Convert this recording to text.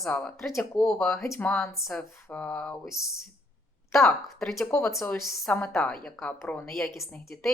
Третьякова, Гетьманцев, ось так, Третьякова — це ось саме та, яка про неякісних дітей.